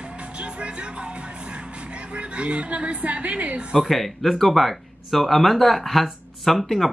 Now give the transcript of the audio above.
Number 7 is... Okay, let's go back. So Amanda has something.